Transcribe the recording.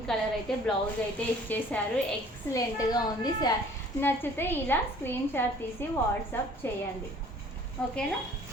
Colour అయితే blouse అయితే ఇచ్చేసారు. ఎక్సలెంట్గా ఉంది. నచ్చితే ఇలా స్క్రీన్ షాట్ తీసి వాట్సాప్ చేయండి, ఓకేనా?